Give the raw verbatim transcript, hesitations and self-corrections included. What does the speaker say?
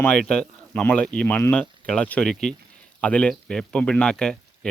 ആയിട്ട് നമ്മൾ ഈ മണ്ണ് കിളച്ചൊരുക്കി അതിൽ വേപ്പും പിണ്ണാക്ക്.